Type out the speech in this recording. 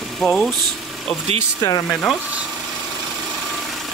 Both of these terminals.